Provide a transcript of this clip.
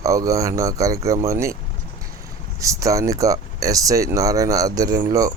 అవగాహన కార్యక్రమాన్ని స్థానిక ఎస్ఐ నారాయణ ఆధ్వర్యంలో.